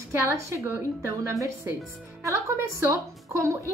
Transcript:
Que ela chegou então na Mercedes. Ela começou como